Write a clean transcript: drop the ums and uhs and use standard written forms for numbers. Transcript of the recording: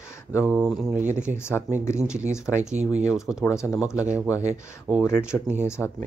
तो ये देखिए साथ में green chillies fry की हुई है, उसको थोड़ा सा नमक लगाया हुआ है और रेड चटनी है साथ में।